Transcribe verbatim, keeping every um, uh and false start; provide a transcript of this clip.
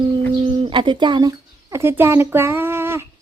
อาทุจ้านะอาทุจ้านะกว่า.